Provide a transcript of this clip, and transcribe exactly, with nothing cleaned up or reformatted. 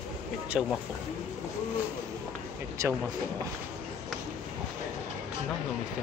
めっちゃうまそう。めっちゃうまそう。何の店？